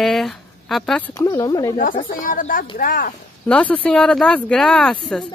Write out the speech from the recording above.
A praça, como é o nome, né? Nossa Senhora das Graças. Nossa Senhora das Graças.